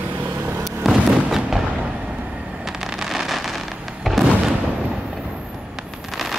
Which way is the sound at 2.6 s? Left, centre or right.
Centre.